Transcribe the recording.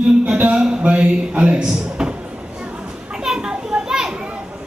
Kata by Alex.